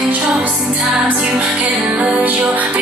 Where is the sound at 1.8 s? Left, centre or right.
Right.